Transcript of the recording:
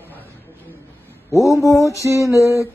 Ụmụ Chineke.